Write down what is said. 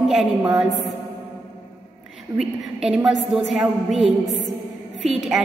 Animals, animals those have wings, feet.